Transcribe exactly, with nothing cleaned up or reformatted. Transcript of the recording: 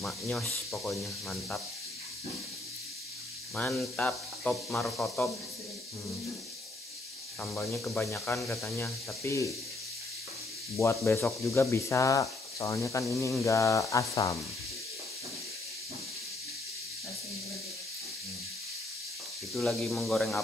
Maknyos pokoknya, mantap. Mantap, top markotop. Hmm. Sambalnya kebanyakan katanya, tapi buat besok juga bisa, soalnya kan ini enggak asam. Hmm. Itu lagi menggoreng.